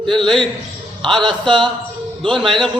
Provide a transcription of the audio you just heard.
ते लईत हा रस्ता 2 महिन्यापूर्वी.